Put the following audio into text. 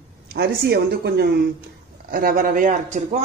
அரிசியை வந்து கொஞ்சம் ரவை ரவையாக அரைச்சிருக்கோம்.